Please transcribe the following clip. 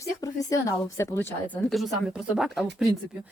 Всіх професіоналів все виходить. Не кажу саме про собак, а в принципі.